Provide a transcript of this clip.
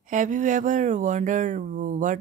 Have you ever wondered what